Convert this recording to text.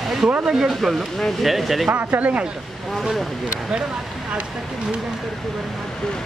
थोड़ा सा गेट खोल दो। चलेगा। हाँ चलेगा इधर। मैडम, आपने आज तक के न्यूज एंकर के बारे में आज।